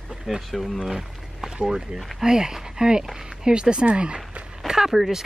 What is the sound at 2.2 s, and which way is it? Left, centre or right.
Speech, centre.